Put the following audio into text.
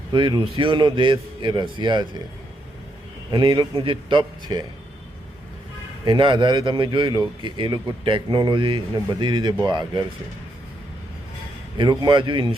તો એ ઋષિઓનો દેશ એ રશિયા છે અને એ લોકોનું જે તપ છે એના આધારે તમે જોઈ લો કે એ લોકો ટેકનોલોજી ને બધી રીતે બહુ આગળ છે. એ લોકોમાં હજુ.